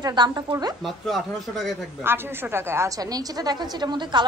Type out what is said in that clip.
এটার দামটা পড়বে মাত্র 1800 টাকায় থাকবে। 1800 টাকায়। আচ্ছা, নেক্সট যেটা দেখাচ্ছি এটার মধ্যে কালার।